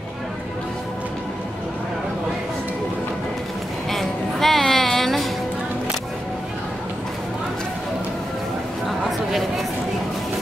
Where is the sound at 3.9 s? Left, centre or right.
Centre.